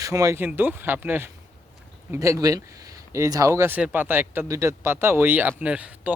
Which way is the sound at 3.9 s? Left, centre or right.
Right.